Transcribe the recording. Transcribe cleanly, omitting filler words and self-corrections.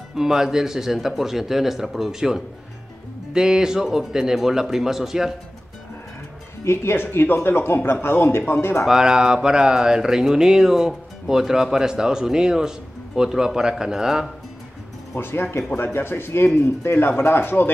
Más del 60% de nuestra producción. De eso obtenemos la prima social. ¿Y dónde lo compran? ¿Para dónde? ¿Para dónde va? Para el Reino Unido, otra va para Estados Unidos, otro va para Canadá. O sea que por allá se siente el abrazo de